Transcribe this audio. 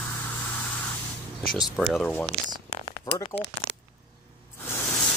I should spray other ones vertical.